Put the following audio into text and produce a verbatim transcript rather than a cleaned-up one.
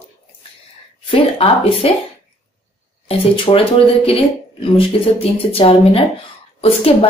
फिर आप इसे ऐसे छोड़े थोड़ी देर के लिए, मुश्किल से तीन से चार मिनट। उसके बाद।